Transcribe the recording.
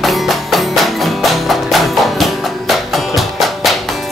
(no speech)